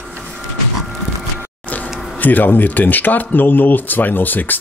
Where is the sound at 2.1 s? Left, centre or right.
Left.